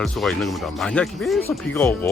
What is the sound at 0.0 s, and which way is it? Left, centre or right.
Speech, centre.